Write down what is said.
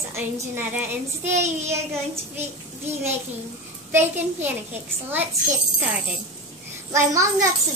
I'm Jeanetta, and today we are going to be making bacon pancakes. So let's get started. My mom got some